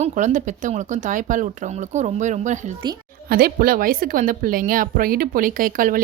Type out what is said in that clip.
குழந்தை பெற்றவங்களுக்கும் தாய்ப்பால் ஊட்டுறவங்களுக்கும் ரொம்ப ரொம்ப ஹெல்த்தி. அதே போல் வயசுக்கு வந்த பிள்ளைங்க, அப்புறம் இடுப்பு வலி, கை கால் வலி.